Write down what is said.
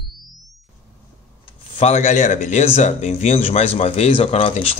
Fala galera, beleza? Bem-vindos mais uma vez ao canal Tente.